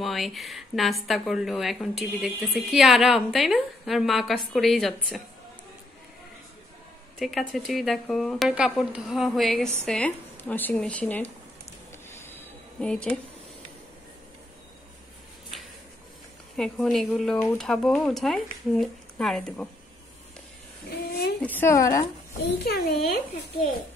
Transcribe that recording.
সময় নাস্তা করলো, এখন টিভি দেখতেছে, কি আরাম তাই না? আর মা কাজ করেই যাচ্ছে। ঠিক আছে, টিভি দেখো। আর কাপড় ধোয়া হয়ে গেছে ওয়াশিং মেশিনের, এই যে এখন এগুলো উঠাবো, উঠাই নাড়ে দেবো। দেখছো ওরা এইখানে থাকে।